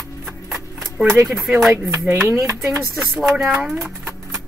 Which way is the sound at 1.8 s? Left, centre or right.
Right.